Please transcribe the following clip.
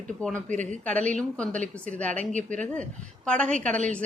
விட்டு போன பிறகு கடலிலும் கொந்தளிப்பு சிறிது அடங்கிய பிறகு படகை கடலில்.